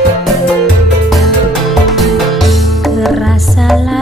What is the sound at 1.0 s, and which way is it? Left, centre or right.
Music, centre.